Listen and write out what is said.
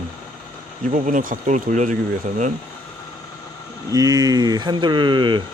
이 부분을 각도를 돌려주기 위해서는 이 핸들.